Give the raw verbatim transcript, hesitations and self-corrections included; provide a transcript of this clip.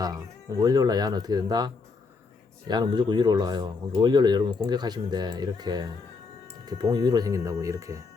그럼 월요일날 야는 어떻게 된다? 야는 무조건 위로 올라가요. 그러니까 월요일날 여러분 공격하시면 돼. 이렇게 이렇게 봉이 위로 생긴다고 이렇게.